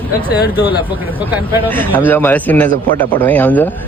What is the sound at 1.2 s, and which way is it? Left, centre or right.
Speech, centre.